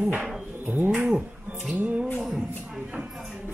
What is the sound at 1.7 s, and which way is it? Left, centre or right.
Music, right.